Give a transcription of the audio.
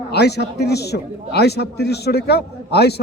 I 3700, I 3700 টাকা, I.